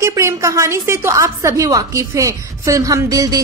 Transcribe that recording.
के प्रेम कहानी से तो आप सभी वाकिफ हैं। फिल्म हम दिल दे।